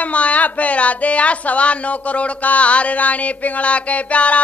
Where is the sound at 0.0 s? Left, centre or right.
Left.